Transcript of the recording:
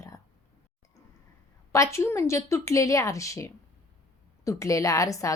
पाचवी म्हणजे तुटलेले आरशे. तुटलेला आरसा.